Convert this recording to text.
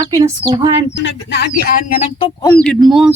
Pinaskuhan. Naagian nga nagtukong gyud mo.